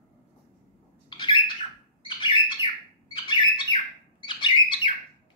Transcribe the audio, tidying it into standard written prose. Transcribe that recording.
(no speech)